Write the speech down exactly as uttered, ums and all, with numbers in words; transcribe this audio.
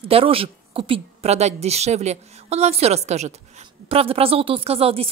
Дороже купить, продать дешевле. Он вам все расскажет. Правда, про золото он сказал здесь.